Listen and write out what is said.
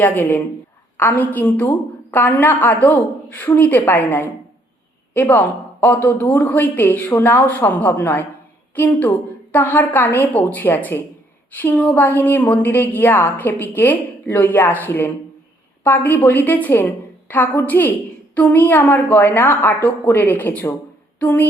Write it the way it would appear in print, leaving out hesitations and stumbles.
গেলেন। আমি কিন্তু কান্না আদৌ শুনিতে পাই নাই এবং অত দূর হইতে শোনাও সম্ভব নয়, কিন্তু তাহার কানে পৌঁছিয়াছে। সিংহবাহিনীর মন্দিরে গিয়া খেপিকে লইয়া আসিলেন। পাগলি বলিতেছেন, ঠাকুরজি, তুমি আমার গয়না আটক করে রেখেছ, তুমি।